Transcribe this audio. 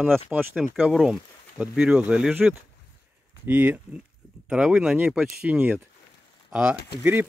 Она сплошным ковром под березой лежит, и травы на ней почти нет. А гриб